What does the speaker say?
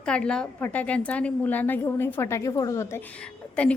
काढला फटाक्यांचा आणि मुलांना घेऊन हे फटाके फोडत होते. त्यांनी.